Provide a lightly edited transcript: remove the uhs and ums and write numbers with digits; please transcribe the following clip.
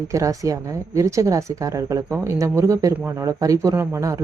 ராசியான விருச்சக ராசிக்காரர்களுக்கும் இந்த முருகப்பெருமானோட பரிபூர்ணமான அருள்.